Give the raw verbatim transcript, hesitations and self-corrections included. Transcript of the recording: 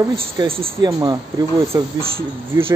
Гидравлическая система приводится в движение.